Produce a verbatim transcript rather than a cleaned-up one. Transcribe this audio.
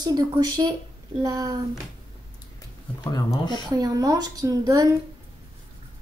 De cocher la, La première manche. La première manche qui nous donne.